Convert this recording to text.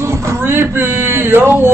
Creepy. I don't